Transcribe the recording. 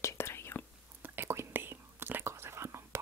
Decidere io e quindi le cose vanno un po'